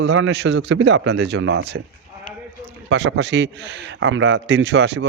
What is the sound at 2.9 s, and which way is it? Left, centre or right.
Speech, right.